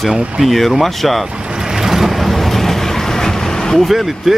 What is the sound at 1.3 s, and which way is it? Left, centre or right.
Vehicle, right.